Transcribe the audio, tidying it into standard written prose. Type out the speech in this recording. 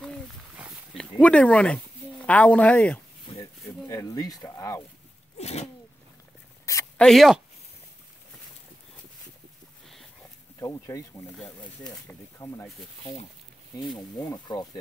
What they running? Hour and a half. At least an hour. Hey, here. I told Chase when they got right there, I said they coming out this corner. He ain't gonna wanna cross that.